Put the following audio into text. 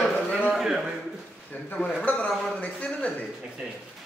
എന്റെ മോനെ, എവിടെ നെക്സ്റ്റ് അല്ലേ? നെക്സ്റ്റ്.